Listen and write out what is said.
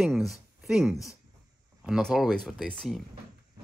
Things are not always what they seem.